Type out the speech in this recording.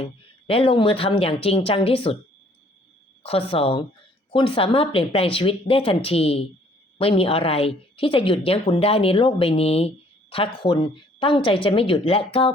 และลงมือทำอย่างจริงจังที่สุด ข้อ 2 คุณสามารถเปลี่ยนแปลงชีวิตได้ทันที ไม่มีอะไรที่จะหยุดยั้งคุณได้ในโลกใบนี้ ถ้าคุณตั้งใจจะไม่หยุดและก้าว